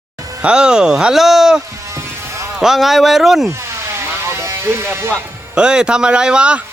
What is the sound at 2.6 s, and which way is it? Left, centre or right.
Speech, centre.